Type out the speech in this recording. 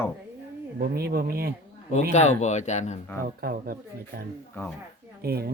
บ่มีบ่มี โอ้เก้าบ่อาจารย์หั่น เก้าเก้าครับอาจารย์ เก้า นี่